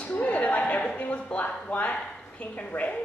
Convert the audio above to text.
To it, and like everything was black, white, pink and red.